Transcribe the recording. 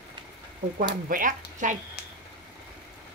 Ông Quan vẽ tranh.